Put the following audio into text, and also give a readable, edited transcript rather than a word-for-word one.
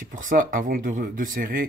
C'est pour ça, avant de serrer,